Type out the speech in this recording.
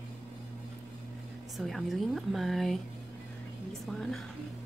So yeah, I'm using my this one.